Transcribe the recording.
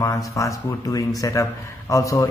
Fastboot doing setup. Also